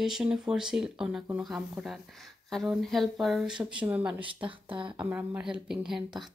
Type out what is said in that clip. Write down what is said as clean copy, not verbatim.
সিচুয়েশনে পড়ছিল না কোনো কাম করার, কারণ হেল্পার সবসময় মানুষ থাকতা, আমার আম্মার হেল্পিং হ্যান্ড থাকতা।